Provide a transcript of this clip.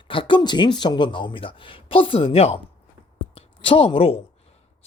가끔 제임스 정도는 나옵니다. 퍼스는요, 처음으로